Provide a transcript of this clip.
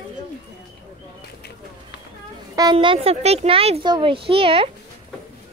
And then some fake knives over here.